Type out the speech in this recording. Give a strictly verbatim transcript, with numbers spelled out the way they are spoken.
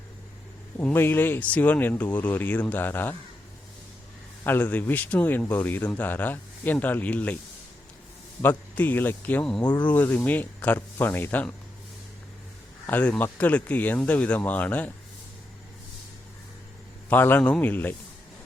உண்மையிலே சிவன் என்று ஒருவர் இருந்தாரா அல்லது விஷ்ணு என்பவர் இருந்தாரா என்றால் இல்லை. பக்தி இலக்கியம் முழுவதுமே கற்பனை தான். அது மக்களுக்கு எந்த விதமான பலனும் இல்லை.